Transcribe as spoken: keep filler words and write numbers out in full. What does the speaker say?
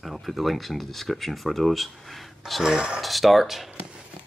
I'll put the links in the description for those. So to start,